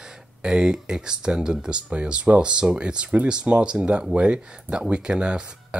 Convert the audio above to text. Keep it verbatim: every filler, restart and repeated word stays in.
a extended display as well. So it's really smart in that way that we can have